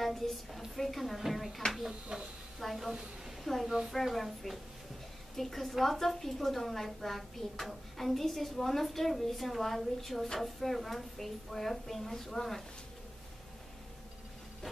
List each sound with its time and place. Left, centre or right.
0.0 s a woman's voice: centre
2.1 s a woman's voice: right
2.6 s a woman's voice: centre
4.1 s a woman's voice: centre